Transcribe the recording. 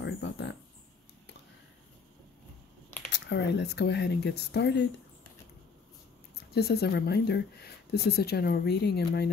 Sorry about that. All right, let's go ahead and get started. Just as a reminder, this is a general reading and might